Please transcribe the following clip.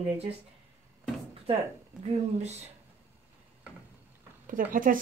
Vereceğiz. Bu da güğümümüz. Bu da patates.